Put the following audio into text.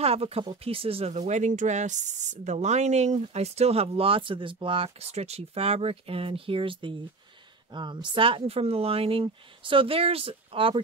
Have a couple pieces of the wedding dress, the lining. I still have lots of this black stretchy fabric, and here's the satin from the lining. So there's opportunity.